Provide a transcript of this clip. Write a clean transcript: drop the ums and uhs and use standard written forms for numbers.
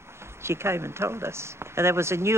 She came and told us. And there was a new